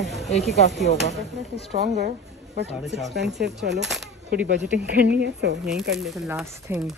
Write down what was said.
एक ही काफ़ी होगा। Definitely stronger but it's expensive. चलो थोड़ी बजटिंग करनी है, सो यहीं कर लेते हैं। Last thing.